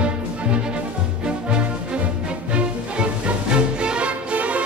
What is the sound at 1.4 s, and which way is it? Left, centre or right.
Music, right.